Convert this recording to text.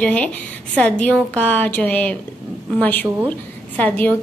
जो है सर्दियों का जो है मशहूर सर्दियों।